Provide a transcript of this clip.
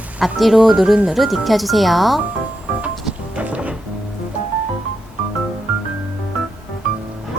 앞뒤로 노릇노릇 익혀주세요.